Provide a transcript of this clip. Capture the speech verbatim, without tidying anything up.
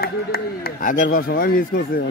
আগের বার সবাই মিস করছে।